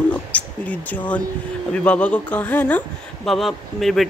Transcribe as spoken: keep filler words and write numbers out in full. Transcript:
मेरी जान। अभी बाबा को कहा है ना, बाबा मेरे बेटे।